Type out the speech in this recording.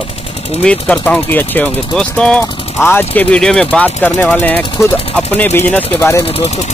उम्मीद करता हूं कि अच्छे होंगे। दोस्तों आज के वीडियो में बात करने वाले हैं खुद अपने बिजनेस के बारे में। दोस्तों।